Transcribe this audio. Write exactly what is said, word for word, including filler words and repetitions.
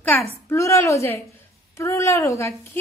Cars, plural हो जाए, plural होगा।